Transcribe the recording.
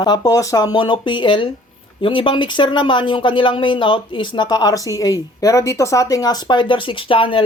Tapos sa mono PL. Yung ibang mixer naman, yung kanilang main out is naka RCA. Pero dito sa ating Spider 6 channel,